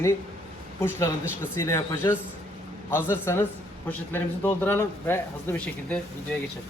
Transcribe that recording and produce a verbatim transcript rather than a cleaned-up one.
Kuşların dışkısıyla yapacağız. Hazırsanız poşetlerimizi dolduralım ve hızlı bir şekilde videoya geçelim.